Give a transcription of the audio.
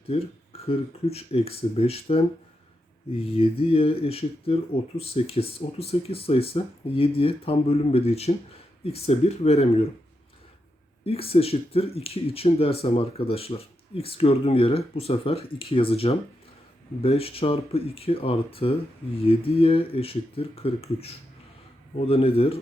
43 eksi 5'ten 7y eşittir 38. 38 sayısı 7'ye tam bölünmediği için x'e 1 veremiyorum. X eşittir 2 için dersem arkadaşlar, x gördüğüm yere bu sefer 2 yazacağım. 5 çarpı 2 artı 7y eşittir 43. O da nedir?